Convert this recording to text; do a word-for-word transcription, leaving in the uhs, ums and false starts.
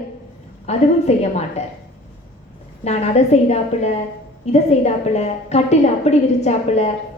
அதுவும் செய்ய மாட்டார். நான் அதை செய்தாப்புல, இதை செய்தாப்புல, கட்டில அப்படி விரிச்சாப்புல.